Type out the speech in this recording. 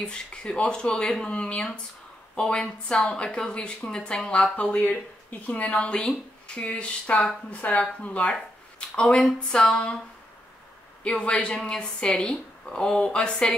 Livros que ou estou a ler no momento, ou então aqueles livros que ainda tenho lá para ler e que ainda não li, que está a começar a acumular. Ou então eu vejo a minha série, ou a série.